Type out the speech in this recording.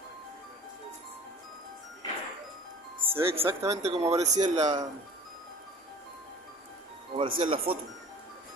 Se ve exactamente como aparecía en la foto.